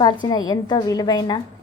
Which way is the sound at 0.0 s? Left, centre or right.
Centre.